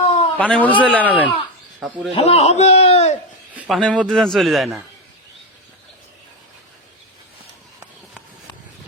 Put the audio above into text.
পানির মধ্যে চলে না দেন। খেলা হবে। পানির মধ্যে যেন চলে যায় না।